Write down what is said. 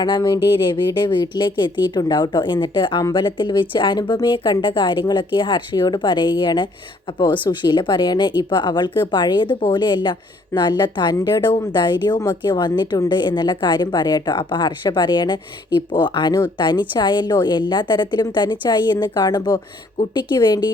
കാണാൻ വേണ്ടി രവിയുടെ വീട്ടിലേക്ക് എത്തിയിട്ടുണ്ടാവും കേട്ടോ. എന്നിട്ട് അമ്പലത്തിൽ വെച്ച് അനുപമയെ കണ്ട കാര്യങ്ങളൊക്കെ ഹർഷയോട് പറയുകയാണ്. അപ്പോൾ സുശീല പറയാണ്, ഇപ്പോൾ അവൾക്ക് പഴയതുപോലെയല്ല, നല്ല തന്റെടവും ധൈര്യവുമൊക്കെ വന്നിട്ടുണ്ട് എന്നുള്ള കാര്യം പറയാട്ടോ. അപ്പോൾ ഹർഷ പറയാണ്, ഇപ്പോൾ അനു തനിച്ചായല്ലോ, എല്ലാ തരത്തിലും തനിച്ചായി എന്ന് കാണുമ്പോൾ കുട്ടിക്ക് വേണ്ടി.